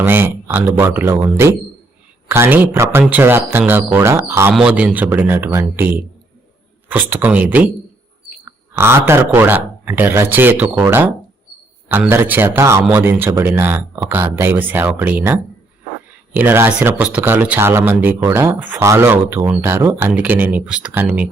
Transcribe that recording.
అందుబాటులో ఉంది. కానీ ప్రపంచవ్యాప్తంగా కూడా ఆమోదించబడినటువంటి పుస్తకం ఇది. ఆథర్ కూడా అంటే రచయిత కూడా అందరి చేత ఆమోదించబడిన ఒక దైవ సేవకుడు ఈయన. ఈయన రాసిన పుస్తకాలు చాలామంది కూడా ఫాలో అవుతూ ఉంటారు. అందుకే నేను ఈ పుస్తకాన్ని మీకు